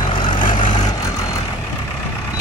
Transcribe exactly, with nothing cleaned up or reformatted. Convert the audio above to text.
(no speech)